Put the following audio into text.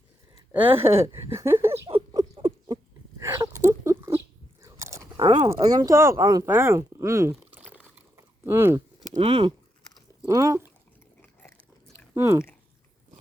เออ เอาน้ำโชคเอาไป